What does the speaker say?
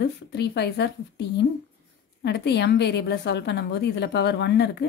3 5 are 15. அடுத்து M வேரியபிளை solve பண்ணும்போது இதில் பவர் 1 இருக்குது.